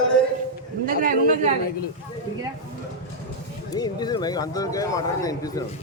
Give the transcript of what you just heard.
ముందుకు రా, ముందుకు రా. వినిపిస్తుంది మైక్, అంతవరకే మాట్లాడితే వినిపిస్తున్నాం.